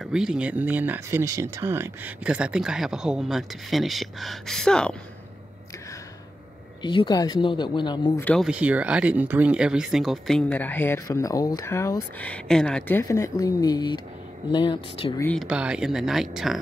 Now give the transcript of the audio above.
Reading it and then not finish in time, because I think I have a whole month to finish it. So you guys know that when I moved over here, I didn't bring every single thing that I had from the old house, and I definitely need lamps to read by in the nighttime.